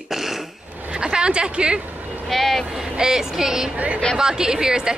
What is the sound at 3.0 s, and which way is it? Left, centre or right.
A woman's voice, centre.